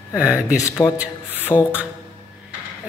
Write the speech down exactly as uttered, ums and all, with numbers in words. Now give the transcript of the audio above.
Des spots فوق.